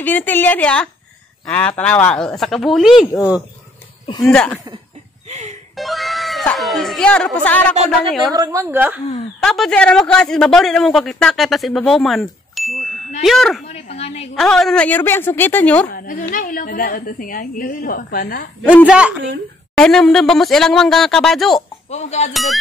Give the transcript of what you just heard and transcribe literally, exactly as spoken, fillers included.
Binitilya niya. Ah, tanawa oh, sa kabulig oh. Hindi. Sa yor pasara ko na yor. Murag mangga. Tapos di ara makaas ibabaw di na mo kakita kay tas ibabaw man. Yor. Aho na yor be ang sungkitan yor. Nadaot to sing agi. Wa pa na. Unsa? Ay namdam ba mo sa ilang mangga nga kabadyo? Wa mo kaadto.